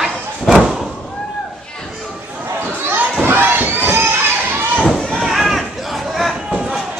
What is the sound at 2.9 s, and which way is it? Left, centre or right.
Children playing, right.